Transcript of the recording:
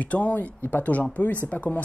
Temps, il patauge un peu, il ne sait pas comment.